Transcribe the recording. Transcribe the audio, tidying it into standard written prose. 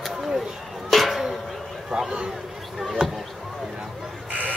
Property available, you know.